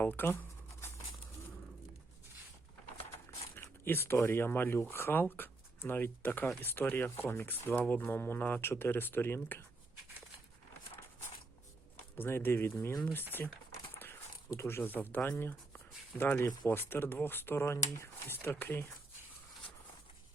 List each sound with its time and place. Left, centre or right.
0.0 s speech: left
3.5 s speech: left
12.1 s speech: left
13.9 s a sound: left
14.5 s speech: left
16.6 s speech: left